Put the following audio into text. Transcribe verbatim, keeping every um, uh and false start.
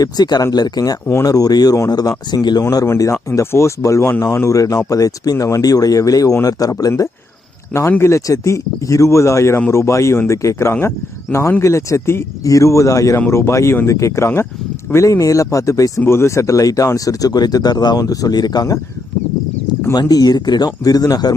FC கரண்டில் இருக்குங்க. Owner ஒரே ஒரு ஓனர் தான், சிங்கிள் ஓனர் வண்டி தான். இந்த ஃபோர்ஸ் பல்வான் நானூறு நாற்பது ஹெச்பி இந்த வண்டியுடைய விலை ஓனர் தரப்புலேருந்து நான்கு லட்சத்தி இருபதாயிரம் ரூபாய் வந்து கேட்குறாங்க. நான்கு லட்சத்தி இருபதாயிரம் ரூபாய் வந்து கேட்குறாங்க. விலை நேரில் பார்த்து பேசும்போது சற்று லைட்டாக அனுசரித்து குறைத்து தரதாக வந்து சொல்லியிருக்காங்க. வண்டி இருக்கிற இடம் விருதுநகர்.